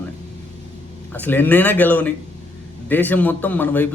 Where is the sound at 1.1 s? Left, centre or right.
Centre.